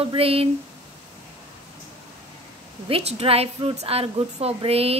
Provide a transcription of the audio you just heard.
Brain? Which dry fruits are good for brain?